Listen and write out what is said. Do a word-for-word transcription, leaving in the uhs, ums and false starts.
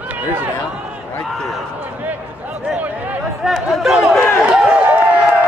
There's it out right there.